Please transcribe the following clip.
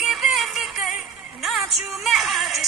बेफिक्र नाचूं मैं आज।